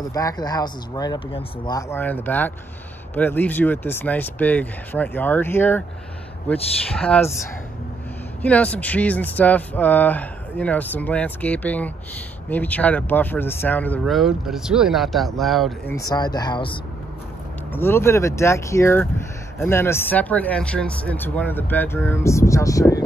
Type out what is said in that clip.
The back of the house is right up against the lot line in the back, but it leaves you with this nice big front yard here, which has, you know, some trees and stuff, you know, some landscaping, maybe try to buffer the sound of the road, but it's really not that loud inside the house. A little bit of a deck here, and then a separate entrance into one of the bedrooms, which I'll show you.